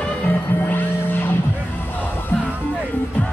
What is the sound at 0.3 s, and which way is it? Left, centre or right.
Music, left.